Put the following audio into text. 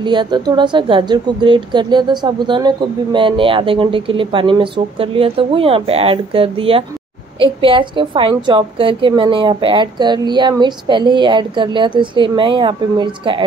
लिया था। थोड़ा सा गाजर को ग्रेट कर लिया था। साबूदाने को भी मैंने आधे घंटे के लिए पानी में सोक कर लिया था, वो यहाँ पे ऐड कर दिया। एक प्याज के फाइन चॉप करके मैंने यहाँ पे ऐड कर लिया। मिर्च पहले ही ऐड कर लिया था, इसलिए मैं यहाँ पे मिर्च का।